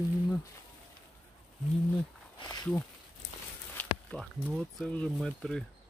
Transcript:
Ні на що. Так, ну оце вже метри.